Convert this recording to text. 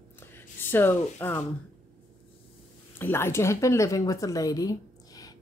So Elijah had been living with a lady.